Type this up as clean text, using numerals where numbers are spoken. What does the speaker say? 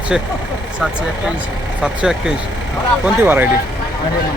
781. 781. कोणती व्हरायटी?